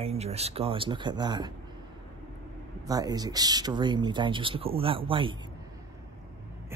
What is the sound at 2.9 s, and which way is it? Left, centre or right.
Speech, centre.